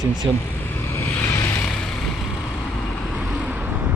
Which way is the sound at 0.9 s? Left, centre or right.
Left.